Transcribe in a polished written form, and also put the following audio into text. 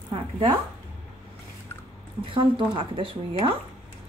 هكذا نخلطو هكذا شوية.